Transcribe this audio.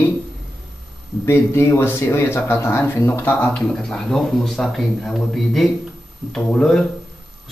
BD و CE يتقاطعان في النقطة A كما كتلاحظوا. المستقيم ها هو BD نطولوه.